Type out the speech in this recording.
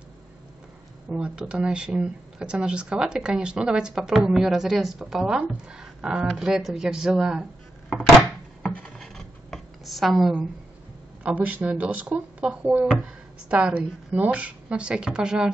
Вот, тут она еще, хотя она жестковатая, конечно, но давайте попробуем ее разрезать пополам. Для этого я взяла самую обычную доску плохую, старый нож на всякий пожар.